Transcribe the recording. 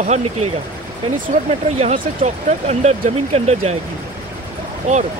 बाहर निकलेगा, यानी सूरत मेट्रो यहाँ से चौक तक अंदर ज़मीन के अंदर जाएगी। और।